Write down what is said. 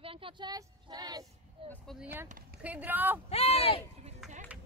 Wianka, cześć! Cześć! Gospodynie? Hydro! Hej!